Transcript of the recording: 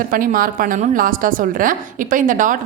பண்ணி மார்க் பண்ணணும்னு லாஸ்ட்டாக சொல்கிறேன். இப்போ இந்த டாட்.